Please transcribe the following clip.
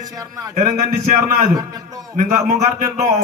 Eɗen nganndi ceernaajo mo ngarɗen ɗo o.